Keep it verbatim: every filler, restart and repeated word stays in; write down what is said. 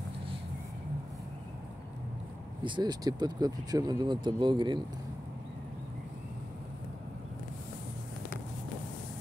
И следващия път, когато чуем думата българин,